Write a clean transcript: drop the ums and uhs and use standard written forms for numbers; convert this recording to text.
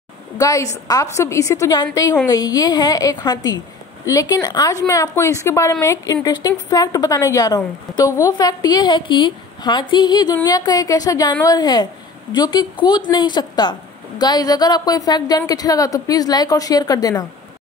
Guys, आप सब इसे तो जानते ही होंगे, ये है एक हाथी। लेकिन आज मैं आपको इसके बारे में एक इंटरेस्टिंग फैक्ट बताने जा रहा हूँ। तो वो फैक्ट ये है कि हाथी ही दुनिया का एक ऐसा जानवर है जो कि कूद नहीं सकता। गाइस, अगर आपको ये फैक्ट जान के अच्छा लगा तो प्लीज़ लाइक और शेयर कर देना।